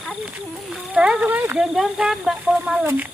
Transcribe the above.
Saya suka jalan-jalan kan, Mbak, kalau malam.